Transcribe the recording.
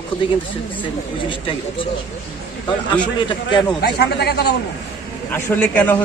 লক্ষ্য দিয়ে কিন্তু সেম ওই জিনিসটাই হচ্ছে। তাহলে আসলে এটা কেন হচ্ছে? আসলে কেন?